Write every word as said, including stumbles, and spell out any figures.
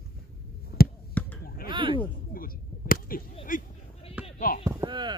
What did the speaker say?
で、こっち。はい。